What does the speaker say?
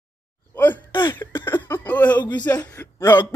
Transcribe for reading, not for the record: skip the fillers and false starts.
Oi, Augustin.